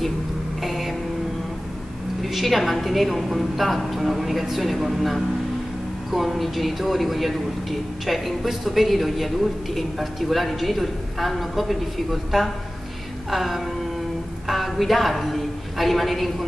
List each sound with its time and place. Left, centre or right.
0.6 s vehicle: centre
2.2 s a man's voice: centre